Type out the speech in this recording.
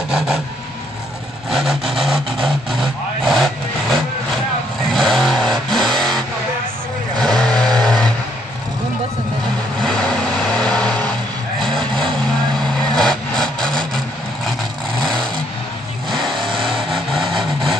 (no speech)